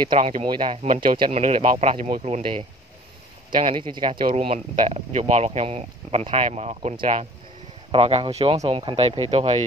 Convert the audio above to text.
ត្រង់ជាមួយដែរ មិនចូលចិត្តមនុស្សដែលបោកប្រាស់ជាមួយខ្លួនទេ។ អញ្ចឹងអានេះគឺជាការចូលរួមតែយោបល់របស់ខ្ញុំបន្ថែម។ អរគុណច្រើន។ រាល់ការខុសឆ្គងសូមខន្តីអភ័យទោសហើយ។